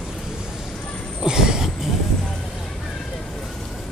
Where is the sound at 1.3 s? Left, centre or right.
Centre.